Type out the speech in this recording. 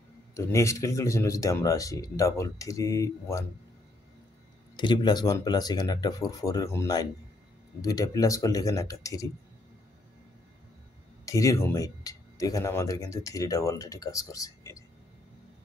তো নেক্সট ক্যালকুলেশনে যদি আমরা আসি, 33 1 3 প্লাস 1 প্লাস এখানে একটা 4, ফোরের হোম 9, দুইটা প্লাস করলে এখানে একটা 3, থ্রির হোম 8। তো এখানে আমাদের কিন্তু থ্রিটা অলরেডি কাজ করছে।